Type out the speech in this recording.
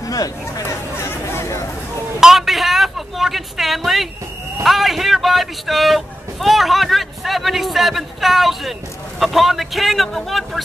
On behalf of Morgan Stanley, I hereby bestow 477,000 upon the king of the 1%